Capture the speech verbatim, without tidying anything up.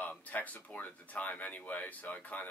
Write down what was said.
Um, tech support at the time anyway, so I kind of